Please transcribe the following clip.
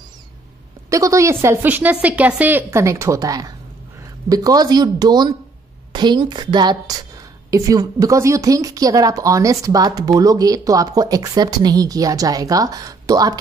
देखो तो ये सेल्फिशनेस से कैसे कनेक्ट होता है? Because you don't think that if you, because you think कि अगर आप ऑनेस्ट बात बोलोगे तो आपको एक्सेप्ट नहीं किया जाएगा, तो आपके।